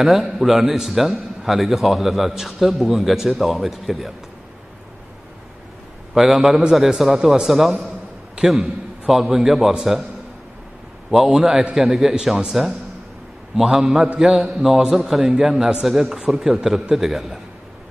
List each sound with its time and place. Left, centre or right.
0.4 s a man's voice: centre
6.1 s a man's voice: centre
11.1 s a man's voice: centre
14.3 s a man's voice: centre